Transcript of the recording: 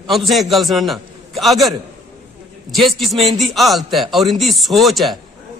अ'ऊं तुसें इक गल्ल सनाना कि अगर जिस किस्म इंदी हालत ऐ और इंदी सोच ऐ।